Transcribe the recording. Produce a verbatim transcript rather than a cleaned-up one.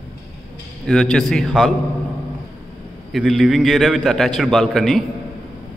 ఇది వచ్చేసి హాల్. ఇది living area with attached balcony.